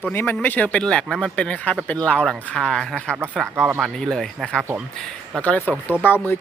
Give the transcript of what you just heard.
ตัวนี้มันไม่เชิงเป็น rack นะ มันเป็นคล้ายๆแบบเป็นราวหลังคานะครับ ลักษณะก็ประมาณนี้เลยนะครับผม แล้วก็ในส่วนของตัวเบ้ามือ